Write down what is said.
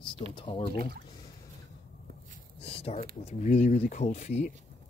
Still tolerable. Start with really, really cold feet.